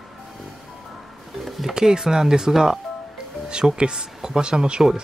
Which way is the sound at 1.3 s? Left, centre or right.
Centre.